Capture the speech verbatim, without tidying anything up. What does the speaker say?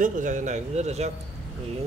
Nước ra trên này cũng rất là chắc. Thì